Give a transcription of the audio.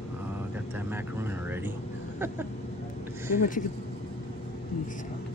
Got that macaroon already. Chicken.